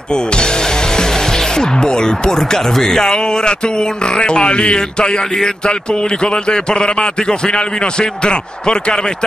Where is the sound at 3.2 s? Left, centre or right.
Left.